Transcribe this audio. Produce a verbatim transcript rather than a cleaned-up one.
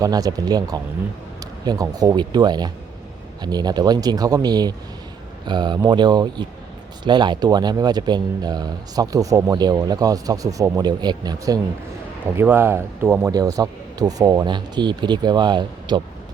ก็น่าจะเป็นเรื่องของ เรื่องของโควิดด้วยนะ อันนี้นะแต่ว่าจริงๆเขาก็มี โมเดลอีก หลาย ๆ ตัวนะไม่ว่าจะเป็น Stock to Flow Model แล้วก็ Stock to Flow Model X นะซึ่งผมคิดว่าตัวโมเดล Stock to Flow นะที่predict ไว้ว่าจบ